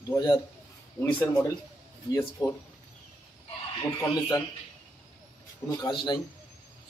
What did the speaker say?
2019-এর model, BS4, good condition, কোনো কাজ নাই।